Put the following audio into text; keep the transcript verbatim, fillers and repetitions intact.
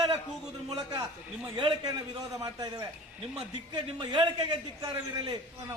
ಕೂಗುದ್ರ ಮೂಲಕ ನಿಮ್ಮ ಹೇಳಿಕೆಯನ್ನು ವಿರೋಧ ಮಾಡ್ತಾ ಇದ್ದೇವೆ. ನಿಮ್ಮ ದಿಕ್ಕ ನಿಮ್ಮ ಹೇಳಿಕೆಗೆ ಧಿಕ್ಕಾರವಿರಲಿ.